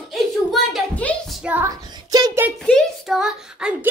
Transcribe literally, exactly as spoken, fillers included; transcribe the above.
If you want the three star, take the three star and.